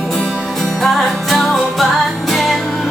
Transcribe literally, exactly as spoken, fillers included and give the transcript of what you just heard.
หากเจ้าบานเย็น